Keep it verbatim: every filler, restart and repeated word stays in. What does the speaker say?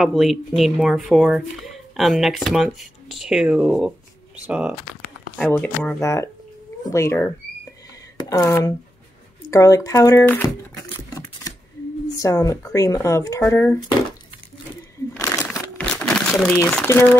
Probably need more for um, next month too, so I will get more of that later. Um, garlic powder, some cream of tartar, some of these dinner